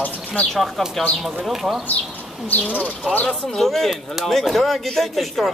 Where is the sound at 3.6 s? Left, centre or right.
Centre.